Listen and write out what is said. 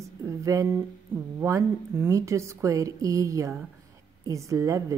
When 1 meter square area is leveled.